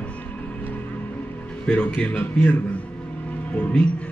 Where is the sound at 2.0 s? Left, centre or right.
Left.